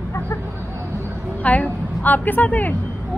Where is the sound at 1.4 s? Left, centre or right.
Left.